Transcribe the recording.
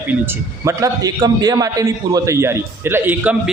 આપેલી છે. મતલબ એકમ 2 માટેની પૂર્વ તૈયારી, એટલે એકમ